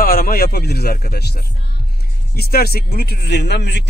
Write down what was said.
Arama yapabiliriz arkadaşlar. İstersek Bluetooth üzerinden müzik